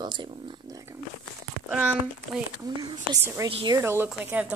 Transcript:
Table in that background. But, wait, I wonder if I sit right here, it'll look like I have the